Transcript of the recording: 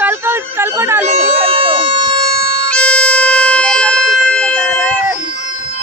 कल को डालूंगी, कल को। ये लोग।